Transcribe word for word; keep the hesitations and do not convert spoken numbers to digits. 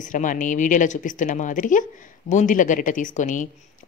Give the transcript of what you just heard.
మిశ్రమాన్ని వీడియోలో చూపిస్తున్న మాదిరిగా బూందీల గరిట తీసుకొని.